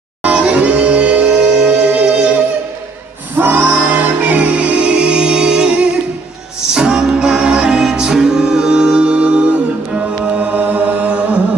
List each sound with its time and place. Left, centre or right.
0.2 s music: right
3.3 s music: right